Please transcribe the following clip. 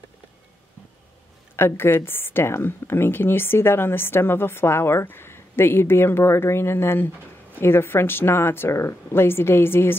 A good stem. I mean, can you see that on the stem of a flower that you'd be embroidering, and then either French knots or lazy daisies?